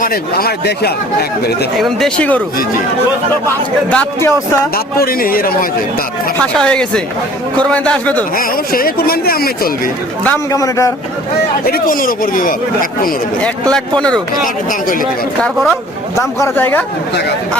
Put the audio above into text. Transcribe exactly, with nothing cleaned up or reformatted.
আমার আমার দেশাল একবারে দেশাল। একদম দেশি গরু। জি জি। দাঁত কি অবস্থা? দাঁত পড়েনি, এরকম হয়েছে দাঁত। ফাঁসা হয়ে গেছে। কোরবানিতে আসবে তো? হ্যাঁ অবশ্যই, এই কুরবানিতে আমি চলবে। দাম কেমন এটার? এটি পনেরো পড়বে বাপ, এক পনেরো পড়বে। এক লাখ পনেরো। তারপর দাম করে নিতে পারবে। তারপরও দাম করা জায়গা। টাকা।